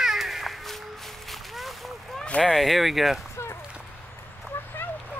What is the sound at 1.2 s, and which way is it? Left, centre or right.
Boat, centre.